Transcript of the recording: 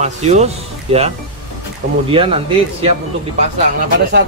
Masius ya. Kemudian nanti siap untuk dipasang. Nah, pada saat